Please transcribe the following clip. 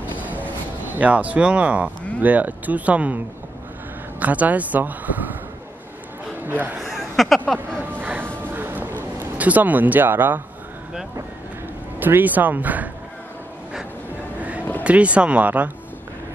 야, 수영아, 왜 twosome 가자 했어? 미안. Twosome 뭔지 알아? 네? Threesome. Threesome 알아?